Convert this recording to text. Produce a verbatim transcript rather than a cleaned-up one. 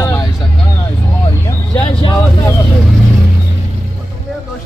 Mas daqui a uma horinha. Já, já ela tá aqui.